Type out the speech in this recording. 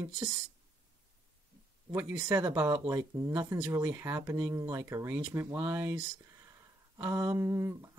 Just what you said about like nothing's really happening, like arrangement wise. Um,